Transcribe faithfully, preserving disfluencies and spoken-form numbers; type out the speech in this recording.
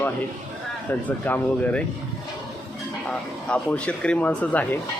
आहे त्यांचं काम वगैरे. आ- आपण शेतकरी माणसंच आहे.